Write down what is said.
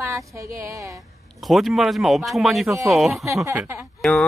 오빠 세 개. 거짓말하지 마. 엄청 많이 샀어.